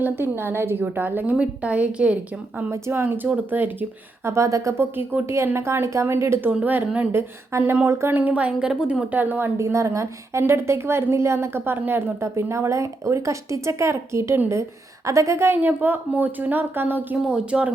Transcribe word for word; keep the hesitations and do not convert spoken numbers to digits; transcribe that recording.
തിന്നാനായിരിക്കും കേട്ടോ, അല്ലെങ്കിൽ മിഠായിയൊക്കെ ആയിരിക്കും, അമ്മച്ചി വാങ്ങിച്ചു കൊടുത്തതായിരിക്കും. അപ്പോൾ അതൊക്കെ പൊക്കി കൂട്ടി എന്നെ കാണിക്കാൻ വേണ്ടി എടുത്തുകൊണ്ട് വരുന്നുണ്ട്. അന്നമോൾക്കാണെങ്കിൽ ഭയങ്കര ബുദ്ധിമുട്ടായിരുന്നു വണ്ടിയിൽ നിന്ന് ഇറങ്ങാൻ, എന്റെ അടുത്തേക്ക് വരുന്നില്ല എന്നൊക്കെ പറഞ്ഞായിരുന്നു കേട്ടോ. പിന്നെ അവളെ ഒരു കഷ്ടിച്ചൊക്കെ ഇറക്കിയിട്ടുണ്ട്. അതൊക്കെ കഴിഞ്ഞപ്പോൾ മോച്ചുവിനെ ഉറക്കാൻ നോക്കി, മോച്ചു ഉറങ്ങി.